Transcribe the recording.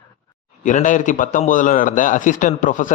2019இல் நடந்த assistant professor.